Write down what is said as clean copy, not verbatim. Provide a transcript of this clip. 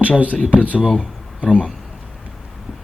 Навчався і працював Роман.